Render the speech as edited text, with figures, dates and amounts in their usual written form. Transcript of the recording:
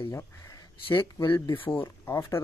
தெரியும். Shake well before, after.